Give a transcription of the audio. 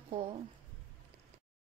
Ko.